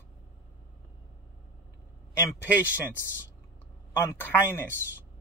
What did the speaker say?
Impatience, unkindness.